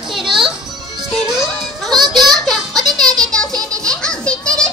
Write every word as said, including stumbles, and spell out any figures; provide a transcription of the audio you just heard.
知ってる？知ってる？本当？じゃあお手手挙げて教えてね。知ってる。